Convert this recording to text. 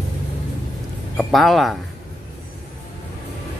Kepala.